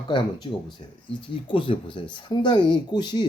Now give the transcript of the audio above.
가까이 한번 찍어보세요. 이 꽃을 보세요. 상당히 꽃이.